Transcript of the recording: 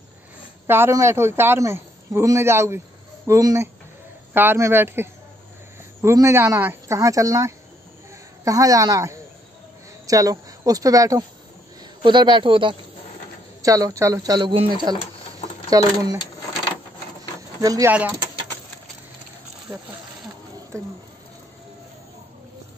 Car में बैठोगी, car में घूमने जाओगी, घूमने कार में बैठ के घूमने जाना है। कहाँ चलना है, कहाँ जाना है? चलो उस पर बैठो, उधर बैठो, उधर चलो चलो चलो घूमने चलो, चलो घूमने, जल्दी आ जाओ।